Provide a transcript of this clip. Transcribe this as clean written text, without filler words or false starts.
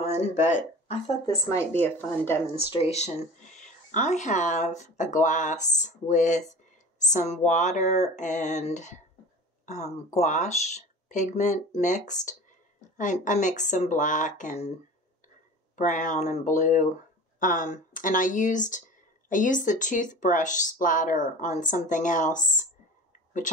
But I thought this might be a fun demonstration. I have a glass with some water and gouache pigment mixed. I mixed some black and brown and blue. And I used the toothbrush splatter on something else, which